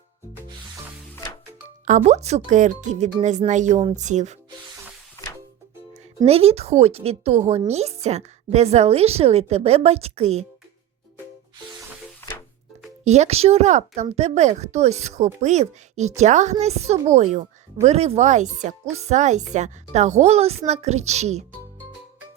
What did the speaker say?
Або цукерки від незнайомців. Не відходь від того місця, де залишили тебе батьки. Якщо раптом тебе хтось схопив і тягне з собою, виривайся, кусайся та голосно кричи.